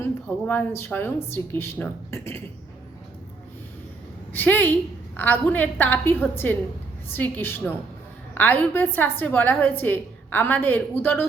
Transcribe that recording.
ভগবান স্বয়ং শ্রীকৃষ্ণ। সেই আগুনের তাপই হচ্ছেন শ্রীকৃষ্ণ। আয়ুর্বেদ শাস্ত্রে বলা হয়েছে, আমাদের উদর।